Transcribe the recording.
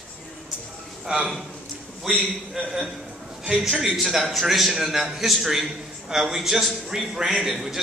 We pay tribute to that tradition and that history. We just rebranded. We just